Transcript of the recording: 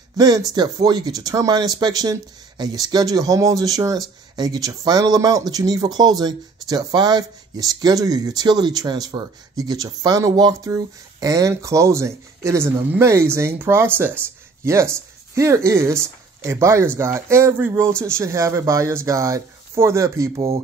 Then step 4, you get your termite inspection and you schedule your homeowner's insurance and you get your final amount that you need for closing. Step 5, you schedule your utility transfer. You get your final walkthrough and closing. It is an amazing process. Yes, here is a buyer's guide. Every realtor should have a buyer's guide for their people.